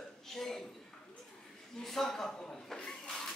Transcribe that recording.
Şey gibi. İnsan kaplama gibi.